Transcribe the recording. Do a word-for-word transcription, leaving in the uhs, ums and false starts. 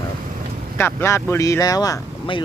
กลับราชบุรีแล้วอ่ะไม่